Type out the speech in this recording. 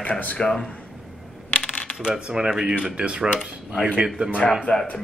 Kind of scum. So that's whenever you use a disrupt, you get the money. Tap that to